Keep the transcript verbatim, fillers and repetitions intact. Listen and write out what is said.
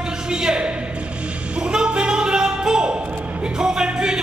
De juillet, pour non-paiement de l'impôt et convaincu de